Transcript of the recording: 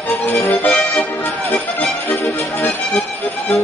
(no speech)